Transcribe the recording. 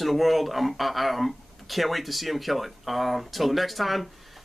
In the world. I can't wait to see him kill it. Till the next time.